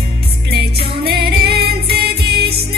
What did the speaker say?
Splecione ręce dziś.